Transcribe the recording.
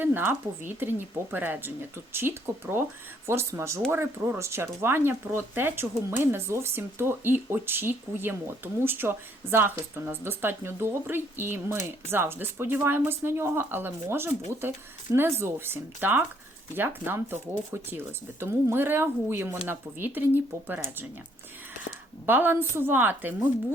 На повітряні попередження. Тут чітко про форс-мажори, про розчарування, про те, чого ми не зовсім то і очікуємо. Тому що захист у нас достатньо добрий, і ми завжди сподіваємось на нього, але може бути не зовсім так, як нам того хотілося би. Тому ми реагуємо на повітряні попередження. Балансувати ми